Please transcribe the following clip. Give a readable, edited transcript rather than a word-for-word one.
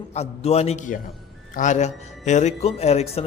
അധ്വാനിക്കുകയാണ്. ആര്? എറിക്കും എറിക്സണും.